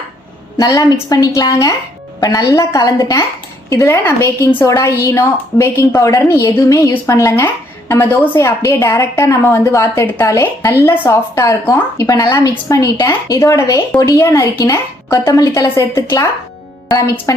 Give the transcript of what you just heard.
நல்லா மிக்ஸ் பண்ணிக்கலாங்க. இப்போ நல்லா கலந்துட்டேன். இதில் நான் baking soda, Eno, packing பவுடர்னு எதுவுமே யூஸ் பண்ணலங்க. நம்ம தோசையை அப்படியே டைரக்டா நம்ம வந்து வார்த்து எடுத்தாலே நல்லா சாஃப்டா இருக்கும். இப்போ நல்லா மிக்ஸ் பண்ணிட்டேன். இதோடவே பொடியா நறுக்கின கொத்தமல்லி தழை சேர்த்துக்கலாம். நல்லா மிக்ஸ்.